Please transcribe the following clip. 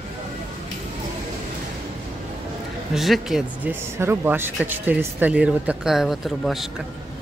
Жакет здесь, рубашка 400 лир, вот такая вот рубашка.